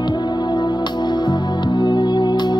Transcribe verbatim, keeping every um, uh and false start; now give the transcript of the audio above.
(no speech)